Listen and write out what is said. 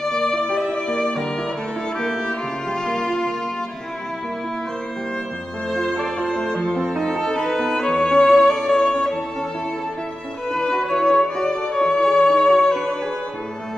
(no speech)